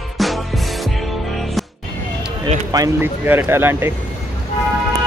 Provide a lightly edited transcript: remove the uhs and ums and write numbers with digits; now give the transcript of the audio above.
Yeah, finally we are at Elante.